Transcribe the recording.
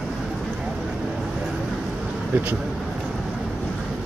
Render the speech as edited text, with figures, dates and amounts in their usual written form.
Jetzt schon.